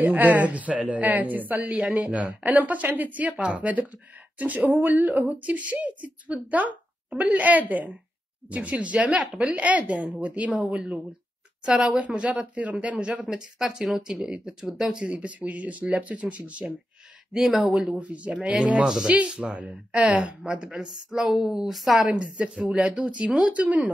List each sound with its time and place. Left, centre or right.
0.0 s speech: right
12.2 s speech: right
13.3 s speech: centre; by 16.7 s right
17.3 s speech: centre
17.7 s speech: right
19.1 s speech: right
21.1 s speech: centre
22.0 s speech: right